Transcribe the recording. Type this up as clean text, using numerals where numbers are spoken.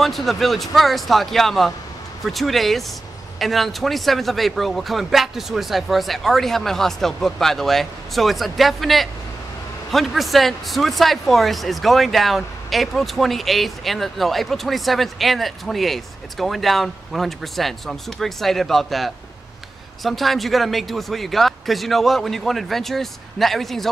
Going to the village first, Takayama, for 2 days. And then on the 27th of April, we're coming back to Suicide Forest. I already have my hostel booked, by the way. So it's a definite 100% Suicide Forest is going down April 28th and April 27th and the 28th. It's going down 100%. So I'm super excited about that. Sometimes you gotta make do with what you got, because you know what? When you go on adventures, not everything's